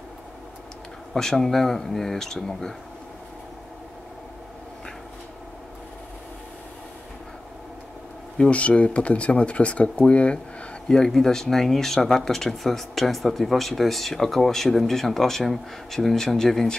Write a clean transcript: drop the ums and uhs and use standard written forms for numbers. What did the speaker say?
Osiągnąłem, nie, jeszcze mogę. Już potencjometr przeskakuje. Jak widać, najniższa wartość częstotliwości to jest około 78-79